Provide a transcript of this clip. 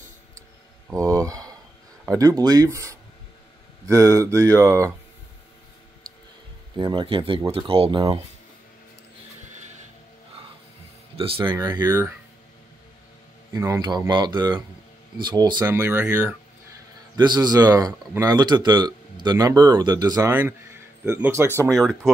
I do believe the damn, I can't think of what they're called now. This thing right here, you know what I'm talking about, this whole assembly right here. This is, when I looked at the number or the design, it looks like somebody already put